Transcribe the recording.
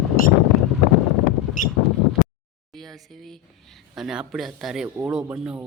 અને આપણે અત્યારે ઓળો બનાવવો.